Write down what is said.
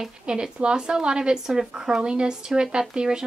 And it's lost a lot of its sort of curliness to it that the original